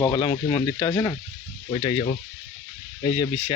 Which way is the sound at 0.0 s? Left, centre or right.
Centre.